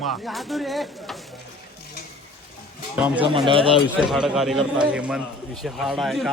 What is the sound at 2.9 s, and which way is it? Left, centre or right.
Speech, centre.